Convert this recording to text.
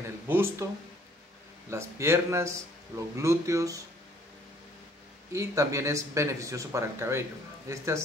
En el busto, las piernas, los glúteos y también es beneficioso para el cabello. Este